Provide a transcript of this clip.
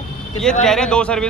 ये कह रहे हैं 2 सर्विस।